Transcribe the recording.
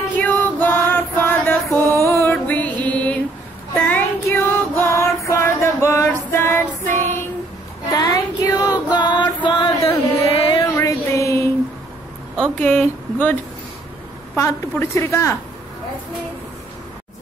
You, God, for the food we eat. Thank you, God, for the birds that sing. Thank you, God, for the everything. Okay, good. பாட்டு பிடிச்சிருக்கா?